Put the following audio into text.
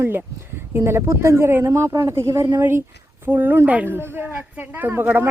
ഇല്ല. ഇന്നലെ പുത്തഞ്ചിറയിൽ നിന്ന് മാപ്രാണത്തേക്ക് വരുന്ന വഴി ഫുള്ളുണ്ടായിരുന്നു. തുമ്പക്കുടം.